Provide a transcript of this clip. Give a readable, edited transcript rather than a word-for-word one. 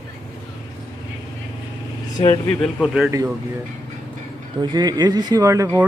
Set भी बिल्कुल ready हो गया है। तो ये AGC वाले बोर्ड।